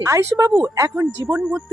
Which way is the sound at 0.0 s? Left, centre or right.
Right.